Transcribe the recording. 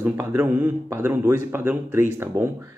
No padrão 1, padrão 2 e padrão 3, tá bom?